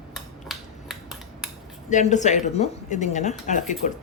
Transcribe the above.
രണ്ട് സൈഡിൽ നിന്നും ഇതിങ്ങനെ ഇളക്കി കൊടുത്ത്.